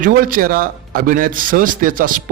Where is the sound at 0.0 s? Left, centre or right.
Right.